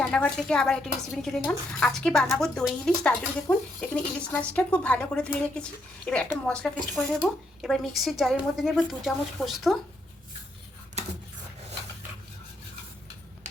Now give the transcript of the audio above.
রান্নাঘর থেকে আবার একটা রেসিপি নিয়ে চলে এলাম। আজকে বানাবো দই ইলিশ। তার জন্য দেখুন এখানে ইলিশ মাছটা খুব ভালো করে ধুয়ে রেখেছি। এবার একটা মশলা পেস্ট করে নেব। এবার মিক্সির জারের মধ্যে নেব 2 চামচ পোস্ত,